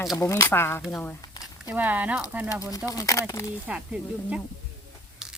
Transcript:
กับบ่มีฟ้าพี่น้องเอ้ย แต่ว่าเนาะคันว่าฝนตกนี่ก็ว่าสิสาดถึกอยู่จัก